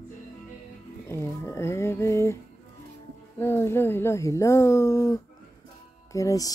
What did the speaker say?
Hello, hello, hello, hello.